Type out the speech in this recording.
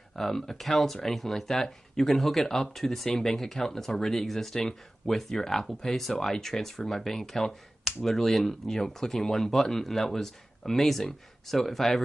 accounts or anything like that. You can hook it up to the same bank account that's already existing with your Apple Pay. So I transferred my bank account literally in, clicking one button, and that was amazing. So if I ever